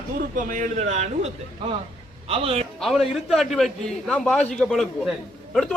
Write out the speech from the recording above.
துருப்பமை எழுதுடான்னு கொடுத்தேன். அவனை இருத்தாட்டி வச்சு நாம் வாசிக்க பழக்குவோம். எடுத்து.